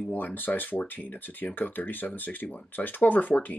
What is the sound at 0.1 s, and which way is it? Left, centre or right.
Speech, left.